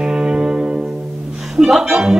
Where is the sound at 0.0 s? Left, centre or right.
Centre.